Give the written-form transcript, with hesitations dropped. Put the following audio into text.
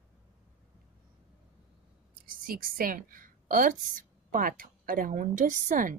6, 7. Earth's path around the sun.